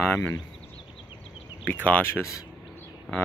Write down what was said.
And be cautious.